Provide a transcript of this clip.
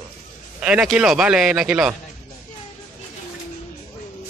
Ena kilo, bale, ena kilo.